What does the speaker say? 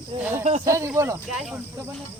શેની બોલો.